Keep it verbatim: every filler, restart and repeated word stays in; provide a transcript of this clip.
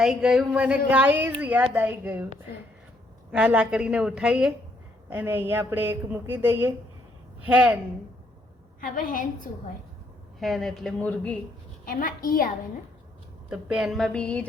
આવી ગયું મને ગાઈઝ, યાદ આવી ગયું. આ લાકડીને ઉઠાઈએ અને અહીંયા આપણે એક મૂકી દઈએ, હેન. હા, પણ હેન શું હોય? હેન એટલે મુરગી. એમાં ઈ આવે ને? તો પેનમાં બી ઈ.